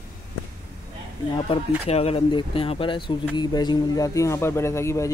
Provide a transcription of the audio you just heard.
यहाँ पर पीछे अगर हम देखते हैं यहाँ पर सुजुकी की बैजिंग मिल जाती है, यहाँ पर ब्रेजा की बैजिंग।